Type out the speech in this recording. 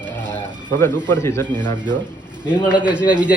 ભગત, ઉપરથી ચટણી નાખજો. નિર્મળ સિવાય બીજા.